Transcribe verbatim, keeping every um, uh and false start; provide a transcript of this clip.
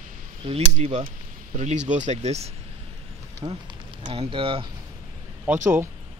Release lever, release goes like this, huh? And uh, also.